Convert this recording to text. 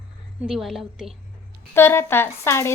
दिवा लावते. तर आता साडे